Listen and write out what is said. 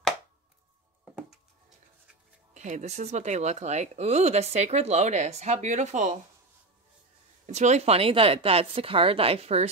Okay, this is what they look like. Ooh, the Sacred Lotus. How beautiful. It's really funny that that's the card that I first